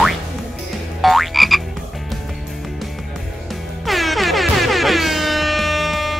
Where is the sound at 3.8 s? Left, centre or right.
Centre.